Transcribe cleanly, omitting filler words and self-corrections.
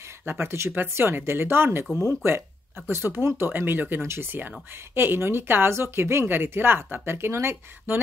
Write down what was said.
La partecipazione delle donne comunque a questo punto è meglio che non ci siano e in ogni caso che venga ritirata, perché non è